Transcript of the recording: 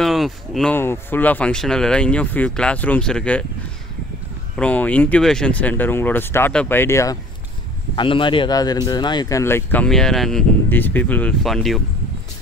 இன்னும் ஃபுல்லாக ஃபங்க்ஷனல் இல்லை. இங்கேயும் few class rooms இருக்குது. அப்புறம் இன்குபேஷன் சென்டர், உங்களோட start up idea அந்த மாதிரி ஏதாவது இருந்ததுன்னா you can like come here and these people will fund you.